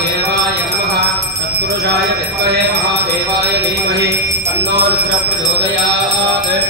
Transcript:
देवाय नमः। तत्पुरुषाय विद्महे महादेवाय धीमहि तन्नो रुद्रः प्रचोदयात्।